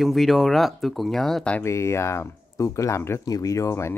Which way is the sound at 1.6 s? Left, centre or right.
Left.